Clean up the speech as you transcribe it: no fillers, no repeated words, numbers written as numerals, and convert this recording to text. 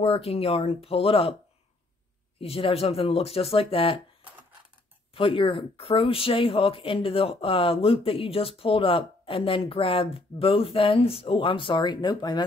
Working yarn, pull it up. You should have something that looks just like that. Put your crochet hook into the loop that you just pulled up and then grab both ends. Oh, I'm sorry. Nope, I messed